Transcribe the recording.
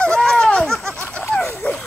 No!